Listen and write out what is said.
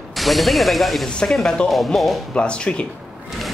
When attacking the Vanguard, if it's second battle or more, blast 3k.